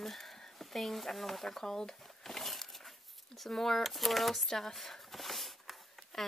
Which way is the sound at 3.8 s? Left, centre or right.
Centre.